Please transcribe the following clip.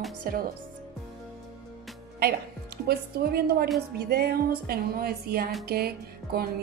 02. Ahí va. Pues estuve viendo varios videos. En uno decía que con